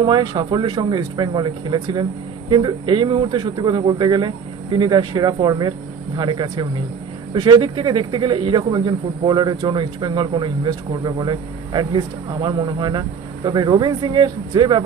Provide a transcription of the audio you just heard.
সময় সাফল্যের সঙ্গে ইস্টবেঙ্গলে খেলেছিলেন, কিন্তু এই মুহূর্তে সত্যি কথা বলতে গেলে তিনি তার সেরা ফর্মের ধারে কাছেও নেই। তো সেই দিক থেকে দেখতে গেলে এইরকম একজন ফুটবলারের জন্য ইস্টবেঙ্গল কোনো ইনভেস্ট করবে বলে অ্যাটলিস্ট আমার মনে হয় না। তবে রবিন সিংয়ের যে ব্যাপার।